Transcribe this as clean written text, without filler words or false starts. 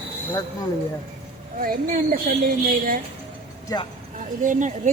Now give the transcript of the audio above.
வணக்கம் ஐயா. என்னன்னு சொல்லுவீங்க இதை? இது என்ன?